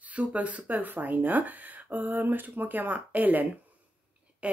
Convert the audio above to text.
Super, super faină. Nu mai știu cum o cheamă, Ellen.